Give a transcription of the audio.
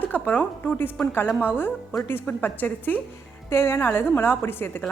அதுக்கப்புறம் 2 டீஸ்பூன் கடல மாவு, 1 டீஸ்பூன் பச்சரிசி, தேவையான அளவு மிளகா பொடி சேர்த்துக்கலாம்.